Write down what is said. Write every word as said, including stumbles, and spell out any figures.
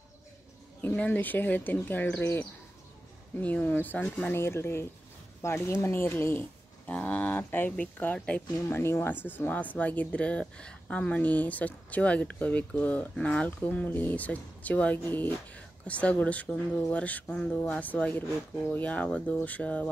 ಇನ್ನೊಂದು ವಿಷಯ ಹೇಳ್ತೀನಿ ಕೇಳ್ರಿ. ನೀವು ಸ್ವಂತ ಮನೆ ಇರಲಿ, ಬಾಡಿಗೆ ಮನೆ ಇರಲಿ, ಯಾವ ಟೈಪ್ ಬೇಕು ಆ ಟೈಪ್ ನೀವು ಮನೆ ವಾಸಿಸ್ ವಾಸವಾಗಿದ್ರೆ ಆ ಮನೆ ಸ್ವಚ್ಛವಾಗಿಟ್ಕೋಬೇಕು. ನಾಲ್ಕು ಮೂಲೆ ಸ್ವಚ್ಛವಾಗಿ ಕಸ ಗುಡಿಸ್ಕೊಂಡು ಒರೆಸ್ಕೊಂಡು ವಾಸವಾಗಿರಬೇಕು. ಯಾವ ದೋಷ.